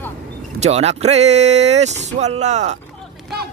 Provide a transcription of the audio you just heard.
Jonah Chris, wala.